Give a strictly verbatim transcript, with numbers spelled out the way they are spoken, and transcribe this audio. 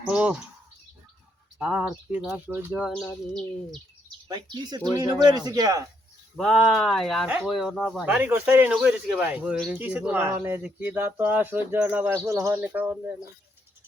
ও আর কি সহ্য হয় না রে। ভাই, কি হইছে? তুমি নবই রইছে কিয়া? ভাই, আর কইও না ভাই। বাড়ি ঘর সাইরে নবই রইছে কে ভাই? কি হইছে তোমার? যে কি দা তো আর সহ্য হয় না ভাই, ফুল হওয়ার খাওয়ান দেয় না।